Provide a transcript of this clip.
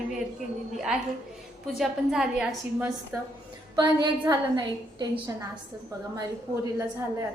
Wear केलेली आहे. पूजा पण झाली अशी मस्त. पण एक झालं नाही, टेन्शन असतंच बघा. माझी पोरीला झालंय.